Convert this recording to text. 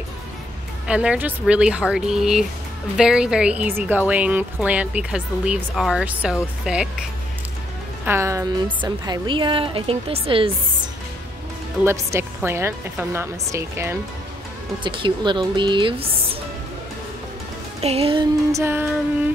And they're just really hardy, very, very easygoing plant because the leaves are so thick. Some Pilea. I think this is a lipstick plant, if I'm not mistaken. It's a cute little leaves. And